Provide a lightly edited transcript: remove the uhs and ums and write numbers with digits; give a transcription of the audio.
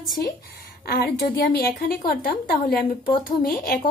আর যদি আমি এখানে করতাম তাহলে আমি প্রথমে একক।